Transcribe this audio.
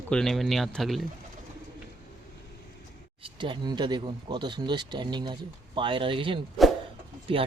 করে নেবেন নেওয়ার থাকলে। স্ট্যান্ডিংটা দেখুন কত সুন্দর স্ট্যান্ডিং আছে। পায়রা দেখেছেন? পেয়ার।